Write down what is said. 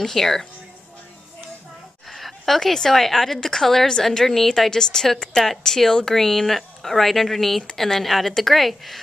Here. Okay, so I added the colors underneath. I just took that teal green right underneath and then added the gray.